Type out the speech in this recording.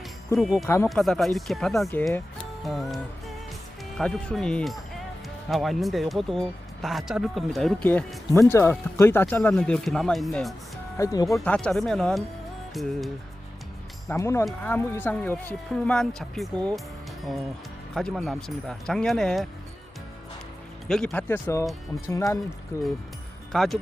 그리고 간혹 가다가 이렇게 바닥에 가죽순이 나와 있는데 요것도 다 자를 겁니다. 이렇게 먼저 거의 다 잘랐는데 이렇게 남아 있네요. 하여튼 요걸 다 자르면은 그 나무는 아무 이상이 없이 풀만 잡히고 가지만 남습니다. 작년에 여기 밭에서 엄청난 그 가죽.